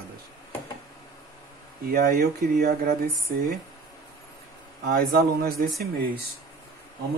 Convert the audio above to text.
E aí eu queria agradecer às alunas desse mês. Vamos.